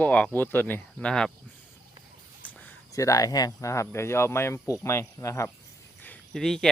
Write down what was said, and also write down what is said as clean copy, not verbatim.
บ่ออกบูตัวนี้นะครับ เสียดายแห้งนะครับ เดี๋ยวจะเอาไม้มาปลูกใหม่นะครับ วิธีแก้